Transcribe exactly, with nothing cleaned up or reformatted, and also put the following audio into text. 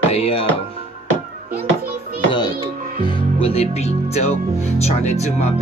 Hey yo, look, will it be dope? Trying to do my